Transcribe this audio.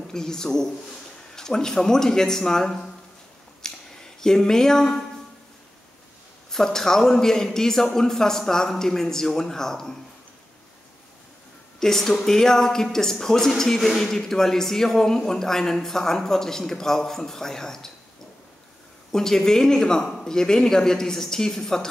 Wieso? Und ich vermute jetzt mal, je mehr Vertrauen wir in dieser unfassbaren Dimension haben, desto eher gibt es positive Individualisierung und einen verantwortlichen Gebrauch von Freiheit. Und je weniger wir dieses tiefe Vertrauen